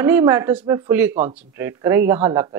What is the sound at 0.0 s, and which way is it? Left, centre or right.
Speech, centre.